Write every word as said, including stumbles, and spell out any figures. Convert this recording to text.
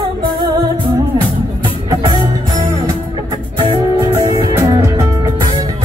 Berbunga.